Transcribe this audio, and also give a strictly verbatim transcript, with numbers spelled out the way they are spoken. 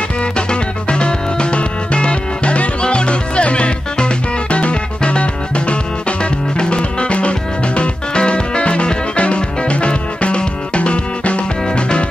Lakini Mungu tuseme.